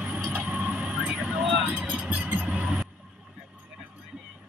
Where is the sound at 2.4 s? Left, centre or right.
Centre.